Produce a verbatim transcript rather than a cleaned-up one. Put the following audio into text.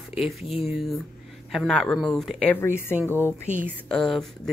If you have not removed every single piece of the